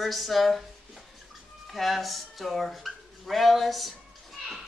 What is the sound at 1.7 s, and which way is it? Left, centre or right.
Speech, centre.